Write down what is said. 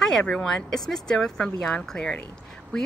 Hi everyone, it's Miss Dilworth from Beyond Clarity. We